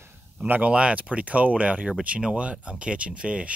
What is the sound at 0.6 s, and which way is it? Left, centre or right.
Speech, right.